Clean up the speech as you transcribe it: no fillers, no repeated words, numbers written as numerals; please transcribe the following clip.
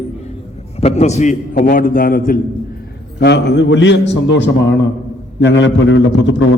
Padmashri award ദാനത്തിൽ അത് വലിയ സന്തോഷമാണ് ഞങ്ങളെപ്പോലെയുള്ള പൊതുപ്രവർത്തകർ.